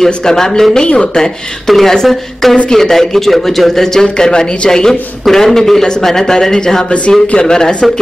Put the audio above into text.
उसका मामला नहीं होता है। तो लिहाजा कर्ज की अदायगी जो है वो जल्द अज जल्द करवानी चाहिए। कुरान में भी अल्लाह सुब्हानहू तआला ने जहां वसीयत की और वरासत के